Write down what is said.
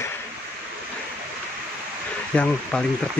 Yang paling tertinggi.